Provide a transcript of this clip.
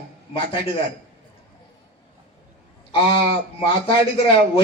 ಮಾತಾಡಿದ್ದಾರೆ. ಆ ಮಾತಾಡಿದ್ರ.